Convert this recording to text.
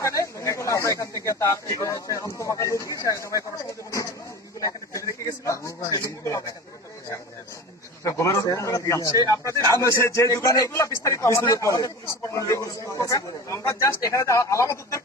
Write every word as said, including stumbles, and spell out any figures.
এখানে লুঙ্গিগুলো আমরা এখান থেকে তার রক্তমাখা লুঙ্গি সে জবাই করার সময় যে বলেছিল লুঙ্গিগুলো এখানে ফেলে রেখে গেছিল, সেই লুঙ্গিগুলো আমরা এখান থেকে আপনাদের যে দোকানে এগুলো বিস্তারিত আমাদের আমাদের পুলিশ সুপার করবেন। আমরা জাস্ট এখানে আলামত উদ্ধার।